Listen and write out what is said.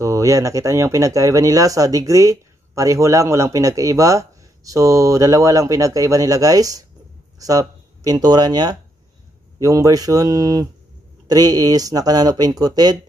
So yan, nakita niyo yung pinagkaiba nila sa degree. Pareho lang, walang pinagkaiba. So dalawa lang pinagkaiba nila guys sa pintura niya. Yung version 3 is naka nano paint coated.